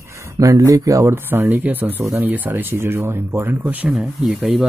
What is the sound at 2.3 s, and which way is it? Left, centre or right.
Speech, right.